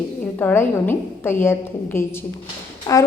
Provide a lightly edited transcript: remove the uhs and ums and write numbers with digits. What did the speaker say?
એ તળાઈઓની તૈયાર થઈ ગઈ છે. આ.